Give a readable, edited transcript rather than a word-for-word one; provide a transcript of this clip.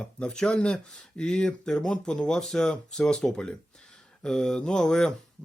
Навчальне, і ремонт планувався в Севастополі. Ну, але